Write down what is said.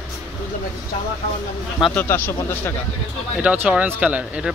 মাত্র 450 টাকা। এটা হচ্ছে অরেঞ্জ কালার, এটার।